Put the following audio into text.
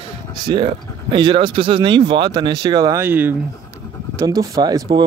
Em geral as pessoas nem votam, né? Chega lá e tanto faz, o povo é